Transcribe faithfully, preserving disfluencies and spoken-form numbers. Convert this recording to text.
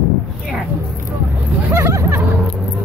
Yeah.